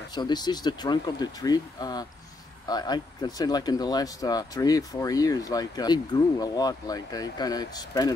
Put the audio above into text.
So this is the trunk of the tree. I can say like in the last 3-4 years, like it grew a lot, like it kind of expanded.